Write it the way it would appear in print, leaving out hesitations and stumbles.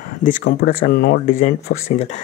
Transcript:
These computers are not designed for single.